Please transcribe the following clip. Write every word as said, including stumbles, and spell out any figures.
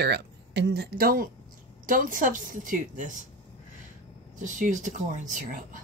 Syrup. And don't, don't substitute this. Just use the corn syrup.